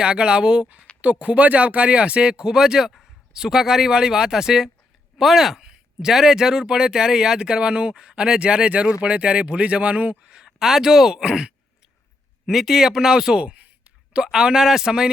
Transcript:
આગળ આવો તો ખૂબ જ આવકાર્ય હશે, ખૂબ જ સુખાકારીવાળી વાત હશે. પણ જ્યારે જરૂર પડે ત્યારે યાદ કરવાનું અને જ્યારે જરૂર પડે ત્યારે ભૂલી જવાનું. આ જો નીતિ અપનાવશો તો આવનારા સમયની